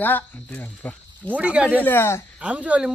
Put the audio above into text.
முடி காட்டு அம்சவல்லி.